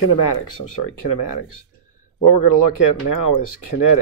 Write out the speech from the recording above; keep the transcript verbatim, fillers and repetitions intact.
Kinematics, I'm sorry, kinematics. What we're gonna look at now is kinetics.